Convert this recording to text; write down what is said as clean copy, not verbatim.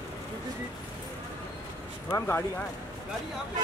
Ma'am गाड़ी यहाँ है। गाड़ी यहाँ पे।